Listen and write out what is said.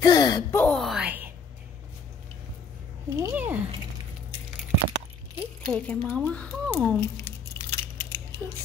Good boy. Yeah. He's taking Mama home. He's